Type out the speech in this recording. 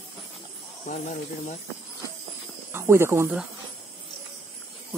ওই দেখো বন্ধুরা।